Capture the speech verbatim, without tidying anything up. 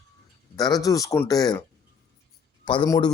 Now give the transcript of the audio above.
ధర చూసుకుంటే పదమూడు.